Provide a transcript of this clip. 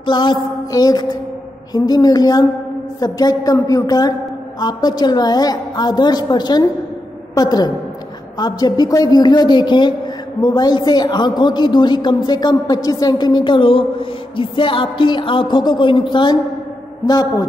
Class 8 Hindi medium subject computer आपका चल रहा है आदर्श प्रश्न पत्र। आप जब भी कोई वीडियो देखें मोबाइल से आंखों की दूरी कम से कम 25 सेंटीमीटर हो, जिससे आपकी आंखों को कोई नुकसान ना पहुंचे।